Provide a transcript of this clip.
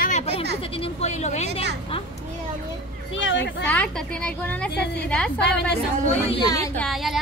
Por ejemplo, usted tiene un pollo y lo vende. ¿Ah? Sí, a ver. Exacto, tiene alguna necesidad, solo vende un pollo y ya le.